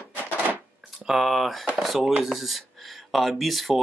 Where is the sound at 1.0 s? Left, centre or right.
Centre.